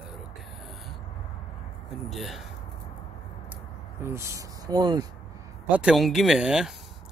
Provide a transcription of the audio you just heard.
이렇게 이제 오늘 밭에 온 김에.